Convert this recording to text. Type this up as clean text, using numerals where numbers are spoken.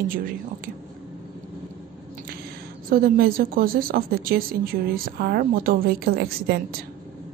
Injury. Okay. So the major causes of the chest injuries are motor vehicle accident.